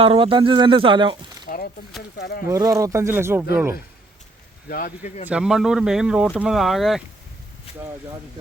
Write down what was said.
65 saint സ്ഥലം, വെറും 65 ലക്ഷം ഉറുപ്പ്യുള്ളൂ. Chemmanur main റോട്ടുമ്പോൾ ആകെ.